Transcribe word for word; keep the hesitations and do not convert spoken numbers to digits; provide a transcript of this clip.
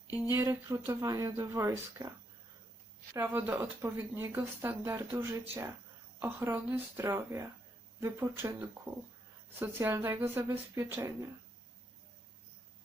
I nierekrutowania do wojska. Prawo do odpowiedniego standardu życia, ochrony zdrowia, wypoczynku, socjalnego zabezpieczenia.